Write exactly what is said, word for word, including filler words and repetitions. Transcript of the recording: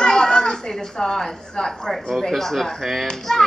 Not obviously the size, like for it to be like Well, because the that. pan's.